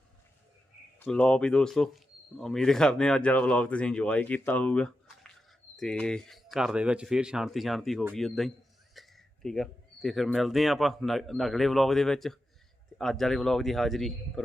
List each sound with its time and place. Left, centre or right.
0.9 s speech: centre